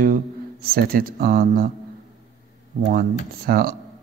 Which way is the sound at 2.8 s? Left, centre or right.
Right.